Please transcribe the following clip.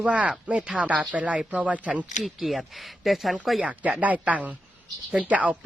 ว่าไม่ทำตาไปไรเพราะว่าฉันขี้เกียจแต่ฉันก็อยากจะได้ตังค์ฉันจะเอา